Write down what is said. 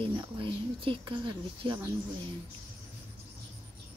Na oi, chika kar bi chia ban bu.